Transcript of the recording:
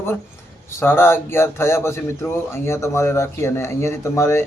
11:30 થયા પછી મિત્રો, અહીંયા તમારે રાખી અને અહીંયાથી તમારે.